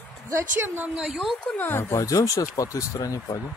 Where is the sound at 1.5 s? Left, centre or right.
Left.